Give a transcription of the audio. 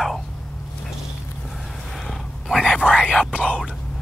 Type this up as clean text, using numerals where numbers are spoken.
Whenever I upload.